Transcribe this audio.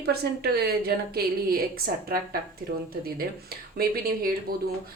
Percent ಜನಕ್ಕೆ ಇಲ್ಲಿ X attract ಆಗ್ತಿರುವಂಥದ್ದಿದೆ. May be ನೀವು ಹೇಳ್ಬೋದು.